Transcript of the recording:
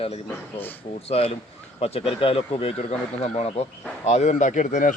അല്ലെങ്കിൽ ഫ്രൂട്ട്സ് ആയാലും പച്ചക്കറിക്കായാലും ഒക്കെ ഉപയോഗിച്ചെടുക്കാൻ പറ്റുന്ന സംഭവമാണ്. അപ്പോൾ ആദ്യം ഉണ്ടാക്കിയെടുത്തതിന് ശേഷം.